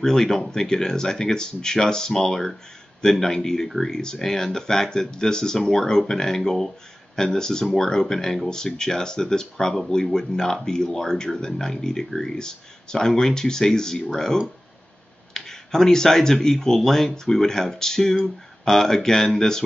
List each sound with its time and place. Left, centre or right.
0.0 s speech: centre